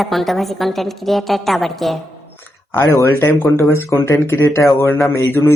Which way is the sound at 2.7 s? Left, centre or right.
Left.